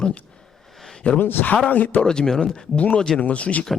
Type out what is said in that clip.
여러분, 사랑이 떨어지면 무너지는 건 순식간이에요.